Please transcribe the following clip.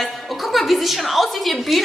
Und guck mal, wie sie schon aussieht, ihr Biene.